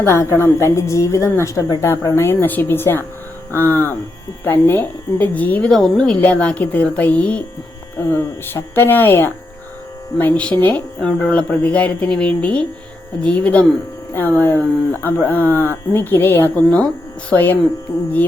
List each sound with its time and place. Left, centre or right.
0.0 s a woman's voice: left
1.8 s speech: left; by 7.4 s centre
7.9 s speech: left